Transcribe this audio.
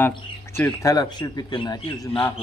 Kuchayib, talab kuchayib ketgandan keyin уже narxi.